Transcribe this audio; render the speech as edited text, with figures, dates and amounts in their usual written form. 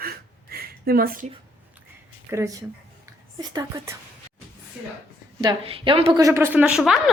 Нема слів. Коротше, ось так от. Да. Я вам покажу просто нашу ванну.